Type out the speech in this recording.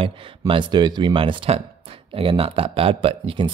minus 33 minus 10. Again, not that bad, but you can